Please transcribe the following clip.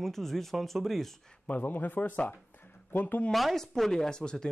Muitos vídeos falando sobre isso, mas vamos reforçar. Quanto mais poliéster você tem